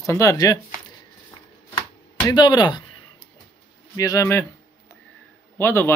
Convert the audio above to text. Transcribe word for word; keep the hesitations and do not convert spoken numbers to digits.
Standardzie. No i dobra. Bierzemy ładowarkę.